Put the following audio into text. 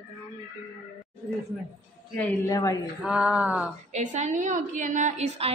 इसमें ये अहिल्याबाई है। हाँ। ऐसा नहीं हो कि है ना इस।